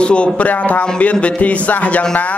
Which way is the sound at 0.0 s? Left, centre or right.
Left.